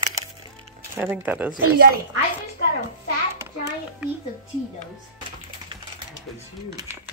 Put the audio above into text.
I think that is yours. Hey, Daddy, I just got a fat giant piece of Cheetos. It's huge.